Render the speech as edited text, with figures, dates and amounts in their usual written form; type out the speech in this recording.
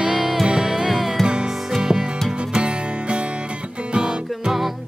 Come on, come on.